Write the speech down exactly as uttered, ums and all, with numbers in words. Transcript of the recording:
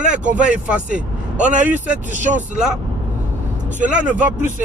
Qu'on va effacer. On a eu cette chance-là. Cela ne va plus se